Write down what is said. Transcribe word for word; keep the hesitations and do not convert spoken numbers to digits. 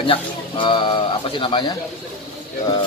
Banyak eh, apa sih namanya?